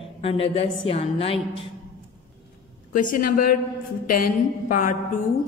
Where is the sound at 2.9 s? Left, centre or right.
Left.